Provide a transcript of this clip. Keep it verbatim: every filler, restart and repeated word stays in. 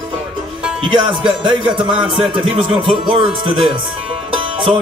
You guys got, Dave got the mindset that he was gonna put words to this. So.